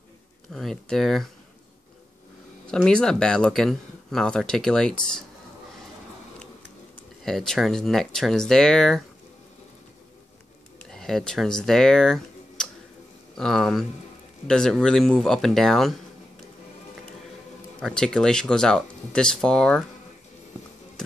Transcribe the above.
Right there. So I mean, he's not bad looking. Mouth articulates. Head turns, neck turns there. Head turns there. Doesn't really move up and down. Articulation goes out this far.